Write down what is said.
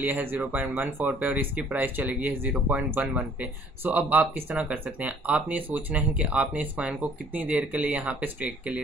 लिया है 0.14 पे और इसकी प्राइस चलेगी है 0.11 पे। सो अब आप किस तरह कर सकते हैं, आपने ये सोचना है कि आपने इस कॉइन को कितनी देर के लिए यहाँ पे स्टेक के लिए।